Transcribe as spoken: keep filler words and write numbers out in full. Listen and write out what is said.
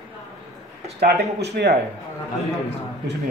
Starting में कुछ नहीं आएगा, कुछ नहीं।